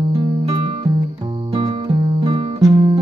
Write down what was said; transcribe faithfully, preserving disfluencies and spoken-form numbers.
(no speech)